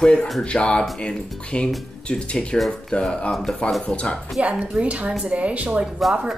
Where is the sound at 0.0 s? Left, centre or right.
Centre.